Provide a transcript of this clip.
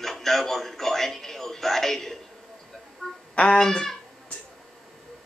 No one had got any kills for ages. And.